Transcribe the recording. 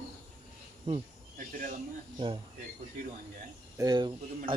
ம். எடுத்துடலாமா? ஆ. சரி, கொட்டிடுவாங்க. புது.